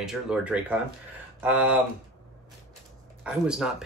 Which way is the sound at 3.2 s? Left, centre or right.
Centre.